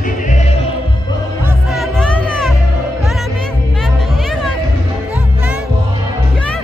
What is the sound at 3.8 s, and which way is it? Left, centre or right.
Music, centre.